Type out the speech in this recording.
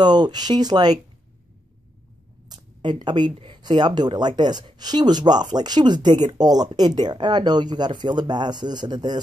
So she's like, and I mean, see, I'm doing it like this. She was rough. Like, she was digging all up in there. And I know you got to feel the masses and the this.